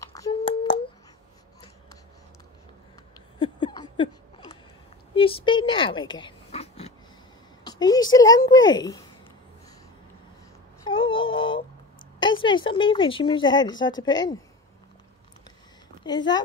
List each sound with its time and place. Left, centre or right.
0.0 s a sound: centre
3.3 s a sound: centre
7.6 s speech: centre
10.9 s synthetic singing: centre
12.2 s speech: centre
16.0 s speech: centre